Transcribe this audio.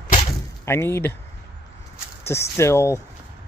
I need to still